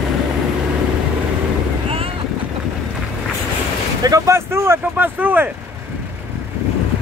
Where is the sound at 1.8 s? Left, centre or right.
Right.